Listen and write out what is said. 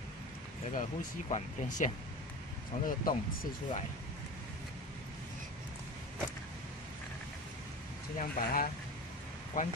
有个呼吸管天线从这个洞刺出来，尽量把它关。